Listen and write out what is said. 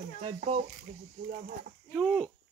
Yuk.